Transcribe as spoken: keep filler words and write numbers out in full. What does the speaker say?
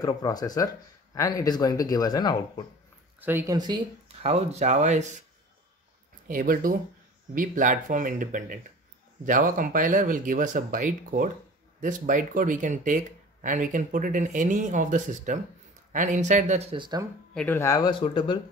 Microprocessor, and it is going to give us an output. So you can see how Java is able to be platform independent. Java compiler will give us a bytecode. This bytecode we can take and we can put it in any of the system, and inside that system it will have a suitable